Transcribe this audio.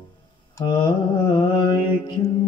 आए क्यों।